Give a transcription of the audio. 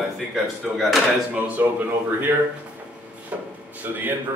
I think I've still got Desmos open over here. So the